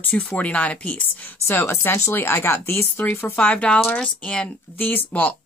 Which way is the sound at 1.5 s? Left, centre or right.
Left.